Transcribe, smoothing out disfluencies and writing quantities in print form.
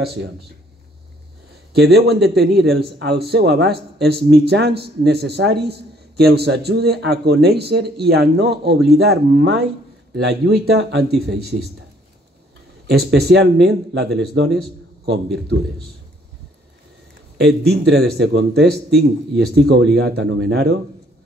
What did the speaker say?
Que deuen de tenir al seu abast els mitjans necessaris que els ajude a conèixer i a no oblidar mai la lluita antifeixista, especialment la de les dones com Virtudes. Dintre d'aquest context tinc i estic obligat a anomenar-ho.